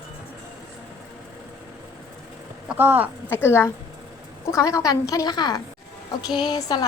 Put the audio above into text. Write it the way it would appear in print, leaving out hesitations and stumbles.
แล้วก็ใส่เกลือ คลุกเคล้าให้เข้ากันแค่นี้ละค่ะ โอเคสลัด